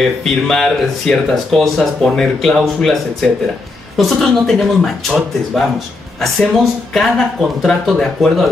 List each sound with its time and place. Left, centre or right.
0.2 s speech: centre